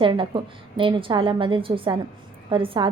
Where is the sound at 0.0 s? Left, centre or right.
Right.